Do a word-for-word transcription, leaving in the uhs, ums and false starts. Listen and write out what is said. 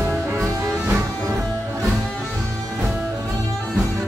(no speech)